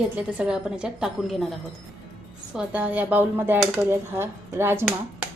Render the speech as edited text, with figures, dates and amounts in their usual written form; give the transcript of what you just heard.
घेतले ते सगळं आपण ह्याच्यात टाकून घेणार आहोत. सो आता या बाउलमध्ये ॲड करूयात हा राजमा.